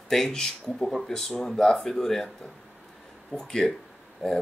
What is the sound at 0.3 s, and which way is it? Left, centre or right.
A man's voice, centre.